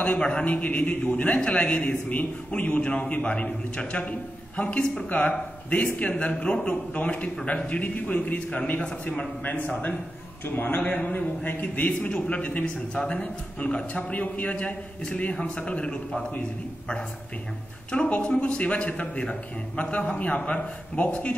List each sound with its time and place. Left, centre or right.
0.2 s a man's voice: left
9.4 s a man's voice: left
18.1 s a man's voice: left